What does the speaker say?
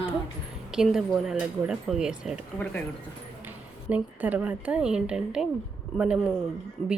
కింద బోనాలకు కూడా పొగేశాడు. నెక్స్ట్ తర్వాత ఏంటంటే మనము.